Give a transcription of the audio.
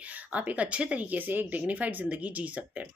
आप एक अच्छे तरीके से एक डिग्निफाइड ज़िंदगी जी सकते हैं।